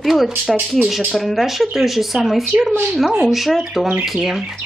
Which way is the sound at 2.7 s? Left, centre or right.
Right.